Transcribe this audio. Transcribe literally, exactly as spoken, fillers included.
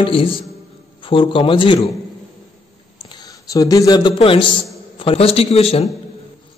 Is four comma zero. So these are the points for first equation.